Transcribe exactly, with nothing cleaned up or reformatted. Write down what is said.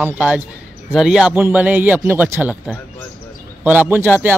काम काज ज़रिया अपन बने, ये अपने को अच्छा लगता है। और अपन चाहते हैं।